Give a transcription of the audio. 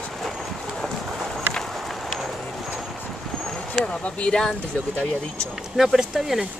A la izquierda, papi, era antes lo que te había dicho. No, pero está bien.